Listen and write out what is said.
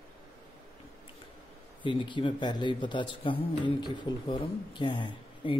इनकी मैं पहले ही बता चुका हूँ, इनकी फुल फॉर्म क्या है।